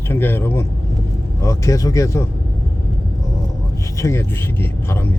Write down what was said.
시청자 여러분, 계속해서 시청해 주시기 바랍니다.